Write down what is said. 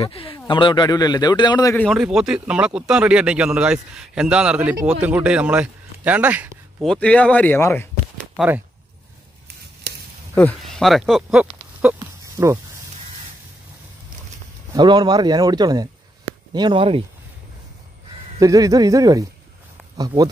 നമ്മുടെ തൊട്ട് അടിപൊളിയല്ലേ? ദേവിട്ടി അങ്ങോട്ട് നോക്കി, അങ്ങോട്ട് പോത്ത് നമ്മളെ കുത്താൻ റെഡി ആയിട്ട് നിൽക്കുന്നുണ്ട് ഗായ്സ്. എന്താണെന്ന് അറിയത്തില്ല ഈ പോത്തും കൂട്ടി നമ്മളെ വേണ്ടേ പോത്ത് വ്യാപാരിയാ. മാറേ മാറേ ഹോ, മാറേ ഹോ ഹോ ഹോ ഇടോ അവിടെ അങ്ങോട്ട് മാറി, ഞാൻ ഓടിച്ചോളാം. ഞാൻ നീ അങ്ങോട്ട് മാറടി. ഇതൊരു ഇതൊരു ഇതൊരു പാടി. ആ പോത്ത്.